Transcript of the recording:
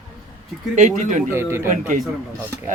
80-20. 1 kg. Okay.